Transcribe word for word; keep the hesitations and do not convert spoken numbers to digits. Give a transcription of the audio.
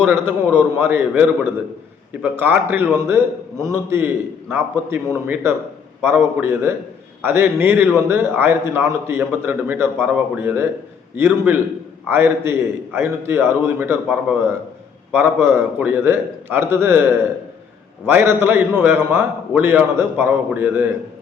ஒரு இடத்துக்கும் ஒரு ஒரு மாதிரி வேறுபடுது. இப்போ காற்றில் வந்து முந்நூற்றி நாற்பத்தி மூணு மீட்டர் பரவக்கூடியது. அதே நீரில் வந்து ஆயிரத்தி நானூற்றி எண்பத்தி ரெண்டு மீட்டர் பரவக்கூடியது. இரும்பில் ஆயிரத்தி ஐநூற்றி அறுபது மீட்டர் பரப்ப பரப்பக்கூடியது. அடுத்தது வைரத்தில் இன்னும் வேகமாக ஒளியானது பரவக்கூடியது.